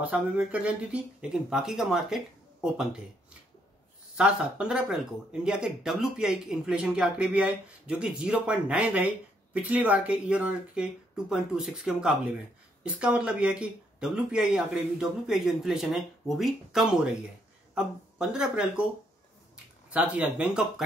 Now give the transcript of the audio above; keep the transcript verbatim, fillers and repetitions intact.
साथ अम्बेडकर जयंती थी, लेकिन बाकी का मार्केट ओपन थे। साथ साथ पंद्रह अप्रैल को इंडिया के W P I inflation के आंकड़े भी आए, जो कि zero point nine रहे पिछली बार के ईयर ऑन के two point two six के मुकाबले में। इसका मतलब यह है कि W P I आंकड़े भी, W P I जो इन्फ्लेशन है वो भी कम हो रही है। अब पंद्रह अप्रैल को साथ ही साथ बैंक ऑफ।